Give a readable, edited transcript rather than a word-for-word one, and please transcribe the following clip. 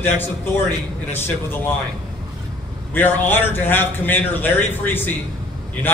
Deck's authority in a ship of the line. We are honored to have Commander Larry Farese, United